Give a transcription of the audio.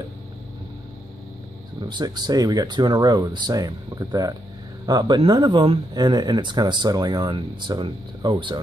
706. Hey, we got two in a row, the same. Look at that. But none of them, and it's kind of settling on 707.